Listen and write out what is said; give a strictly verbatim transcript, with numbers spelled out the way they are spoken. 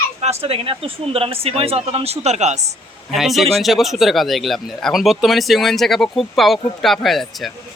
কাজটা দেখেন এত সুন্দর, আপনার সিকোয়েন্স অর্থাৎ আপনার সুতার কাজ। হ্যাঁ, সিকোয়েন্সের উপর সুতোর কাজ এগুলো আপনার। এখন বর্তমানে সিকোয়েন্সের কাপড় খুব পাওয়া খুব টাফ হয়ে যাচ্ছে।